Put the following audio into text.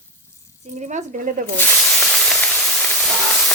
চিংড়ি মাছ ঢেলে দেবো।